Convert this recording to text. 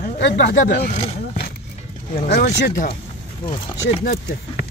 اذبح دبح. أيوه شدها، شد نتف.